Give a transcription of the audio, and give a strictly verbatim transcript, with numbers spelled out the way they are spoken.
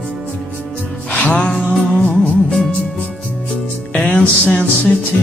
How insensitive.